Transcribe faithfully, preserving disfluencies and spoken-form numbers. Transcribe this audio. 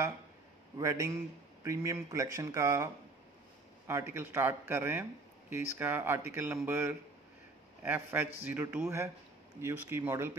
Wedding premium collection का article start कर रहे हैं। ये इसका article number F H zero two है। ये उसकी मॉडल।